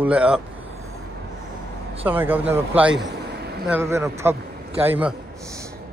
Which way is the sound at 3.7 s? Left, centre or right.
Centre.